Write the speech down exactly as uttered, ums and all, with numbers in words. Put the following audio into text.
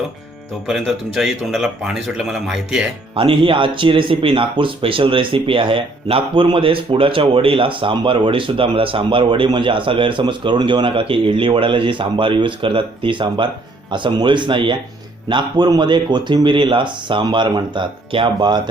तोपर्यंत तुमच्याही तोंडाला पाणी सुटलं, मला माहिती आहे. आणि ही आजची recipe Nagpur special recipe आहे. नागपूरमध्येच पुडाच्या वडीला सांबार वडीसुद्धा म्हणतात. सांबार वडी म्हणजे असा गैरसमज करून घेऊ नका की इडली वड्याला जी सांबार यूज करतात ती सांबार, असं मुळीच नाही आहे. नागपूरमध्ये कोथिंबिरीला सांबार म्हणतात. क्या बात.